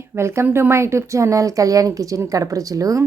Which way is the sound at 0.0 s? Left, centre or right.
Right.